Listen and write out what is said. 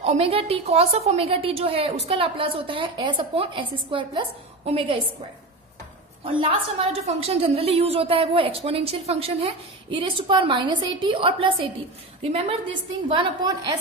Omega t, cos of omega t जो है उसका लाप्लास होता है s upon s square plus omega square. और लास्ट हमारा जो function generally use होता है वो एक्सपोनेंशियल फंक्शन है, e raise to power minus at और plus at. Remember this thing, 1 upon s।